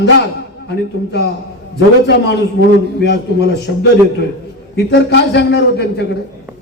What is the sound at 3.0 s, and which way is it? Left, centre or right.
A man's voice, left.